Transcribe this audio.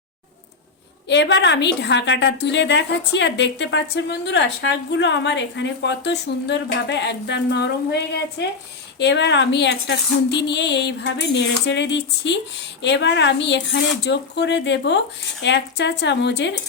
এবার আমি ঢাকাটা তুলে দেখাচ্ছি, আর দেখতে পাচ্ছেন বন্ধুরা, শাকগুলো আমার এখানে কত সুন্দরভাবে একদম নরম হয়ে গেছে। এবার আমি একটা খুন্তি নিয়ে এইভাবে নেড়ে চেড়ে দিচ্ছি। এবার আমি এখানে যোগ করে দেব 1 চা চামচের।